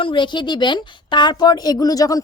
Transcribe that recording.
রেখে দিবেন, তারপর এগুলো যখন